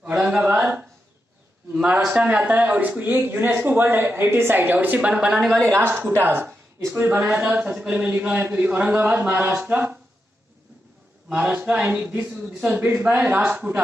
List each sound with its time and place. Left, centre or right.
0.1 s a sound: right
1.8 s a sound: centre
2.0 s speech: right
5.3 s speech: centre
5.6 s a man's voice: right
11.3 s speech: right
11.8 s a man's voice: right